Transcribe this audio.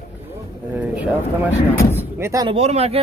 Shu avtomashinamiz. Metani bormi, aka?